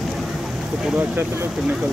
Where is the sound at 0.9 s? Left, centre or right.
Right.